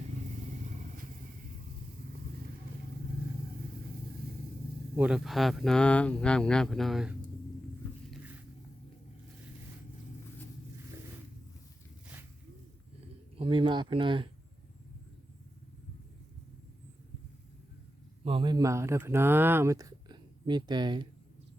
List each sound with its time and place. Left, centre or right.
4.9 s speech: centre
8.1 s a sound: centre
13.3 s speech: right
18.3 s speech: centre